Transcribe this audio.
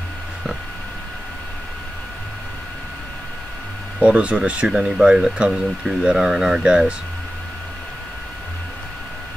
Orders were to shoot anybody that comes in through that aren't our guys.